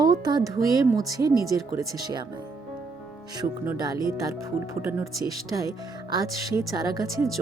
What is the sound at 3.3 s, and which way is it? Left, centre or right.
Speech, centre.